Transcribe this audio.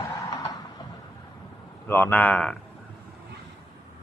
ล้อหน้า